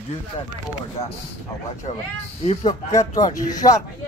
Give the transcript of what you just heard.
You can pour that or whatever. If you catch a shot.